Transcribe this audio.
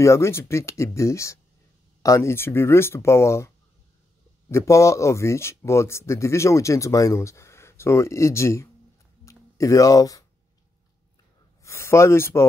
You are going to pick a base and it will be raised to power, the power of each, but the division will change to minus. So, e.g., if you have 5 raised to power